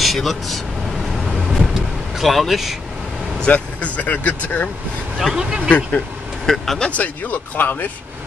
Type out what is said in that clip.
She looks clownish. Is that a good term? Don't look at me. I'm not saying you look clownish.